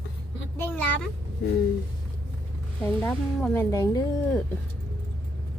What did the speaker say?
แดงดำ แดงดำบ่แม่นแดงดื้อ